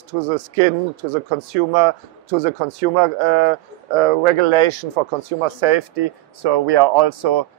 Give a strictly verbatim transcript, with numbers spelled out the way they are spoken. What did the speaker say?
To the skin, to the consumer, to the consumer uh, uh, regulation for consumer safety. So we are also